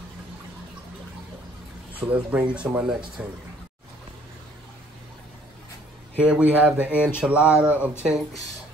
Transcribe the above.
So let's bring you to my next tank. Here we have the enchilada of tanks.